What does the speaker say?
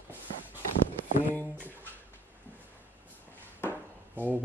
The thing.